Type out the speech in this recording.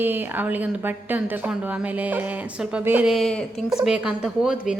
ಅವಳಿಗೊಂದು ಬಟ್ಟೆ ಒಂದು ತಗೊಂಡು, ಆಮೇಲೆ ಸ್ವಲ್ಪ ಬೇರೆ ಥಿಂಗ್ಸ್ ಬೇಕಂತ ಹೋದ್ವಿ.